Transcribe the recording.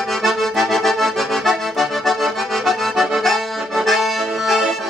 (no speech)